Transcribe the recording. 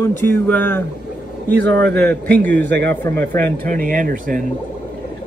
These are the Pingus I got from my friend Tony Anderson.